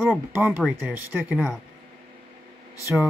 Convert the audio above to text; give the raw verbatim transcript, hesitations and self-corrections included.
Little bump right there sticking up. So.